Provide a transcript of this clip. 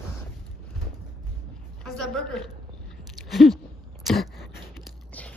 How's that burger?